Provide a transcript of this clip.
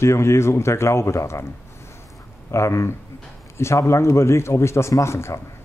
Jesu und der Glaube daran. Ich habe lange überlegt, ob ich das machen kann.